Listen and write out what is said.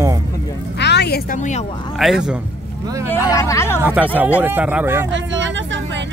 Ay, está muy aguado. A eso. Hasta el sabor está raro ya. Así ya no son buenas.